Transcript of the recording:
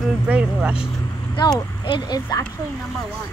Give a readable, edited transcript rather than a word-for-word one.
Brain rush. No, it is actually number 1.